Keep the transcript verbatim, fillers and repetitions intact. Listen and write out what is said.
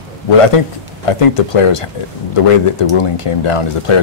Well, I think I think the players, the way that the ruling came down is the players.